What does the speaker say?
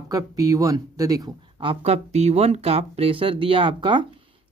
आपका P1, तो देखो आपका P1 का प्रेशर दिया आपका।